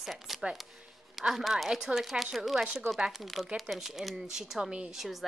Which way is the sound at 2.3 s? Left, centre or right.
Centre.